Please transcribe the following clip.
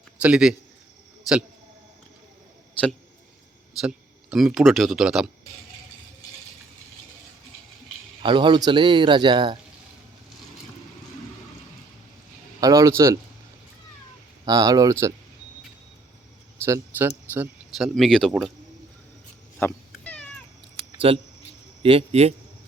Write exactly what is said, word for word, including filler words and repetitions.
चल इथे, चल चल चल, मी पुढं ठेवतो तुला, थांब. हळूहळू चल ए राजा, हळूहळू चल. हां, हळूहळू चल चल चल चल चल, मी घेतो पुढं, थांब. चल, ये ये.